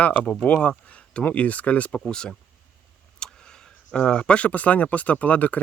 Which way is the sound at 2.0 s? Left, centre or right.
Centre.